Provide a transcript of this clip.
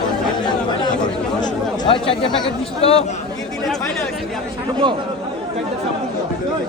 হয় চারটে packet this তো। শুভ। চারটে সব।